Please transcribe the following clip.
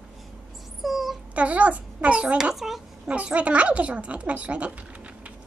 Тоже желтый. Большой, да? Большой. Это маленький желтый, а это большой, да?